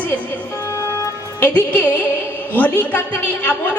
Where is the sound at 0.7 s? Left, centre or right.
Left.